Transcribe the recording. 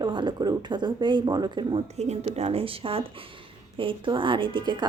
ভালো করে উঠাতে হবে। এই বলকের মধ্যে কিন্তু ডালের স্বাদ। এই তো। আর এদিকে।